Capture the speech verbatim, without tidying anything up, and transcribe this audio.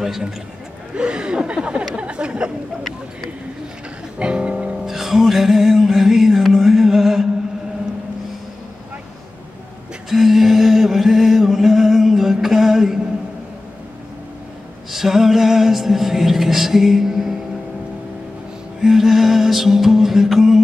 Vais a internet. Te juraré una vida nueva, te llevaré volando a Cádiz. Sabrás decir que sí, me harás un puzzle con